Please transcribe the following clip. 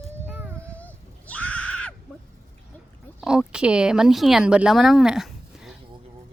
โอเค มันเหี่ยนเบิดแล้วมั้งเนี่ย